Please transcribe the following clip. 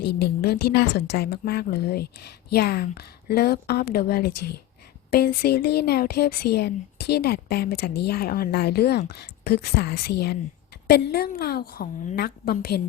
อีกหนึ่งเรื่องที่น่าสนใจมากๆเลย อย่าง Love of the Village เป็นซีรีส์แนวเทพเซียนที่ดัดแปลงมาจากนิยายออนไลน์เรื่องพฤกษาเซียน เป็นเรื่องราวของนักบำเพ็ญ